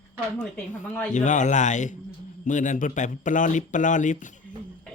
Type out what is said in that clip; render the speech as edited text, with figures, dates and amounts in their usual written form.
พอมือเต็งพมังลอย อย่าว่าหลาย มื้อนั้นเพิ่นไปปลอลิบปลอลิบ